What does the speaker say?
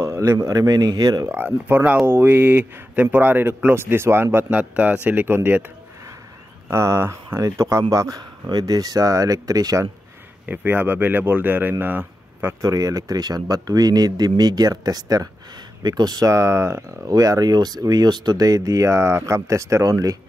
Remaining here. For now, we temporarily close this one, but not silicone yet. I need to come back with this electrician if we have available there in factory electrician. But we need the Megger tester because we use today the cam tester only.